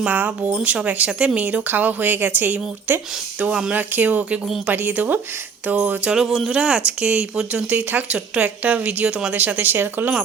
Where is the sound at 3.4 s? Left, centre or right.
Centre.